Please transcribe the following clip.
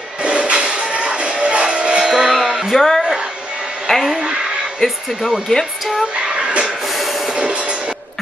Girl, your aim is to go against him?